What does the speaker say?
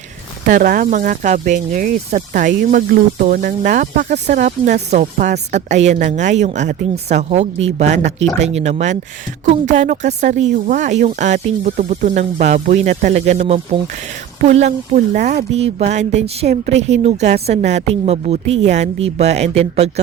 Tara mga kabengers, at tayo magluto ng napakasarap na sopas. At ayan na nga yung ating sahog, diba? Nakita nyo naman kung gaano kasariwa yung ating buto-buto ng baboy na talaga naman pong pulang-pula, diba? And then syempre hinugasan nating mabuti yan, diba? And then pagka